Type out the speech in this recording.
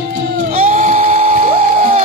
Oh!